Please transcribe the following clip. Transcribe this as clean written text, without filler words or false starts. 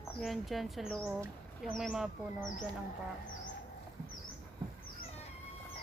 Yan dyan sa loob. Yung may mga puno, dyan ang park.